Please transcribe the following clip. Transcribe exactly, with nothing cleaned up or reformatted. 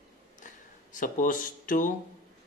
Suppose two.